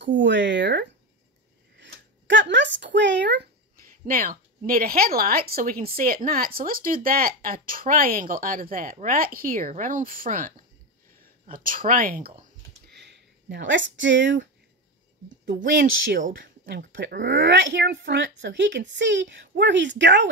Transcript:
Square. Got my square. Now, need a headlight so we can see at night. So let's do that, a triangle out of that right here, right on front. A triangle. Now let's do the windshield and put it right here in front so he can see where he's going.